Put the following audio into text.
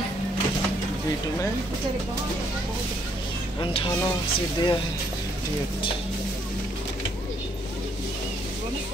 B2 में 98 seat दिया है टिकट।